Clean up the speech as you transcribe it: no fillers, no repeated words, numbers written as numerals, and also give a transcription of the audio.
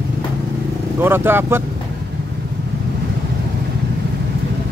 Nggo rada abot.